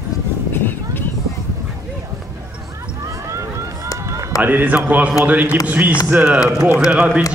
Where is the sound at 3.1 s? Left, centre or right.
Right.